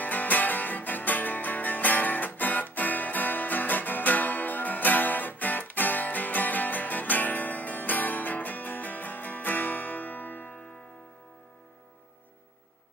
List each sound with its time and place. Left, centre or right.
0.0 s music: left